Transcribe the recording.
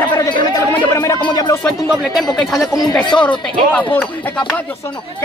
Pero yo quiero meterlo como yo, pero mira cómo diablo suelto un doble tempo que sale como un tesoro, te evaporo, es capaz yo sono.